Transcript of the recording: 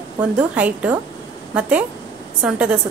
ಒಂದು ಹೈಟು ಮತ್ತು ಸೊಂಟದ.